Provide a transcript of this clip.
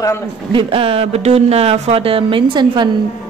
Bedoel voor de mensen van.